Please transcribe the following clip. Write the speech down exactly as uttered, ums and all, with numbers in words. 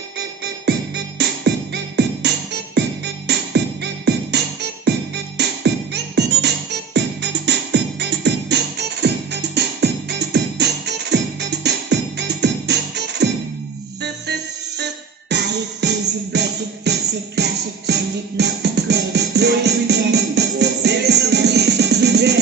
Buy it, use it, break it, fix it, trash it, change it, melt, upgrade it, write it, cut it, paste it, save it, load it, check it.